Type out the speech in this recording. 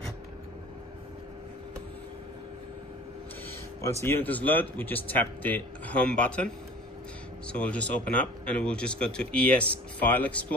Once the unit is loaded, we just tap the home button. So we'll just open up and we'll just go to ES File Explorer.